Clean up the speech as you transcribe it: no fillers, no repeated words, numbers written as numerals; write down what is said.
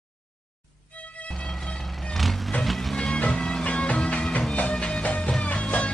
(no speech)